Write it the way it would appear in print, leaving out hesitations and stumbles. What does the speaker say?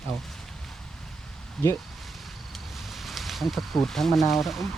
เอา เยอะ ทั้งผักกูดทั้งมะนาวทั้ง